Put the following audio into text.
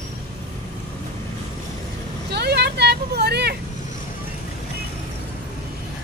चलो यार, तैप बोरे।